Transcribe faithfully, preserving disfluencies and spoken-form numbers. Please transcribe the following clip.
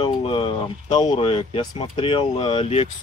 Touareg, я смотрел Lexus.